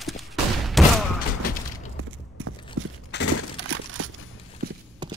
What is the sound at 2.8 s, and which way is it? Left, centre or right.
Horse, right.